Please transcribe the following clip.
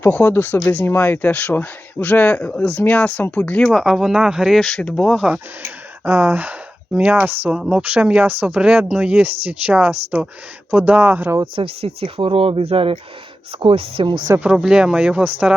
По ходу собі знімаю те, що вже з м'ясом пудліва, а вона грішить Бога. М'ясо, взагалі м'ясо вредно їсти часто, подагра, оце всі ці хвороби зараз з костями, це проблема. Його стара.